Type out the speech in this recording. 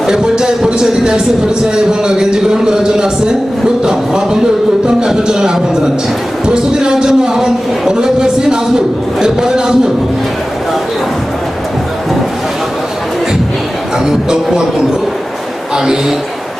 এ পর্যায়ে পরিচয় দিতে আসছে, পরিচয় এবং গেঞ্জি গ্রহণ করার জন্য আসছে উত্তম, আমার বন্ধু উত্তমকে আসার জন্য আমি আহ্বান জানাচ্ছি। প্রস্তুতি নেওয়ার জন্য আহ্বান অনুরোধ করছি নাজমুল, এরপরে নাজমুল। আমি উত্তম কুমার কুণ্ডু। আমি